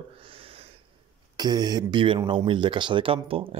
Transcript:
que vive en una humilde casa de campo.